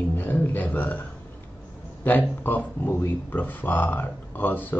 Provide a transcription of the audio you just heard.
Level. Type of movie profile also.